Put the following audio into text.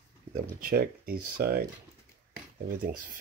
Double check each side. Everything's